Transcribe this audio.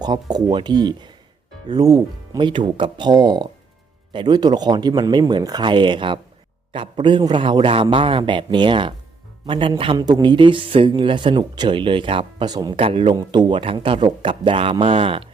ครอบครัวที่ ลูกไม่ถูกกับพ่อ แต่ด้วยตัวละครที่มันไม่เหมือนใครอะครับ กับเรื่องราวดราม่าแบบเนี้ย มันดันทำตรงนี้ได้ซึ้งและสนุกเฉยเลยครับ ผสมกันลงตัวทั้งตลกกับดราม่า